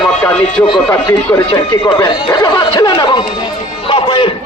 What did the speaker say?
চমৎকার নিজ যোগ্যতা ট্রিট করেছেন, কি করবেন ভেবে পাচ্ছিলেন এবং বাপায়ের।